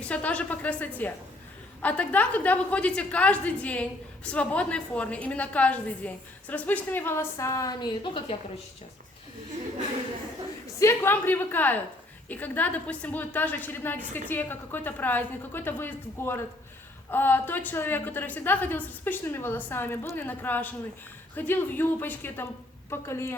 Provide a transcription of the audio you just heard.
Все тоже по красоте. А тогда, когда вы ходите каждый день в свободной форме, именно каждый день, с распущенными волосами, ну, как я, короче, сейчас, все к вам привыкают. И когда, допустим, будет та же очередная дискотека, какой-то праздник, какой-то выезд в город, тот человек, который всегда ходил с распущенными волосами, был не накрашенный, ходил в юбочке там по колено,